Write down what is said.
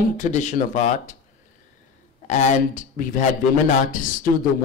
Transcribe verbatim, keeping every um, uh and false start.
Tradition of art, and we've had women artists too, though.